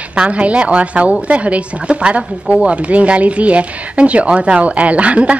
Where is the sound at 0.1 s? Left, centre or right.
Right.